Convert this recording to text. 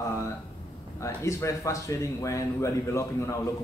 It's very frustrating when we are developing on our local.